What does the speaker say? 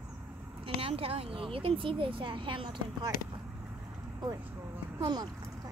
And I'm telling you, you can see this at Hamilton Park. Or Hamilton Park.